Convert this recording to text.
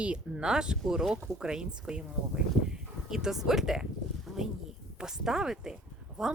І наш урок української мови. І дозвольте мені поставити вам.